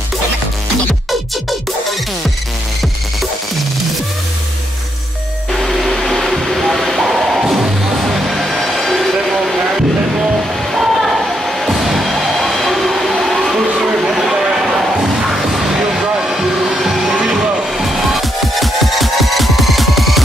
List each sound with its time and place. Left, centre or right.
5.6 s a sound: centre
8.1 s music: centre
10.7 s train: centre
11.5 s music: centre
13.6 s a sound: centre
16.3 s music: centre